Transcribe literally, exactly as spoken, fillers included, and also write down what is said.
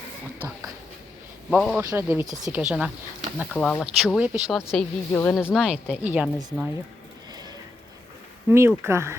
Отак. Боже, дивіться, скільки вже на- наклала. Чого я пішла в цей відділ, ви не знаєте? І я не знаю. Мілка.